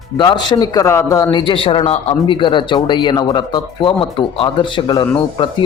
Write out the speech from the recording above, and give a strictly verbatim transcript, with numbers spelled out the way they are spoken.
ದಾರ್ಶನಿಕರಾದ ನಿಜಶರಣ ಅಂಬಿಗರ ಚೌಡಯ್ಯನವರ ತತ್ವ ಮತ್ತು ಆದರ್ಶಗಳನ್ನು ಪ್ರತಿ.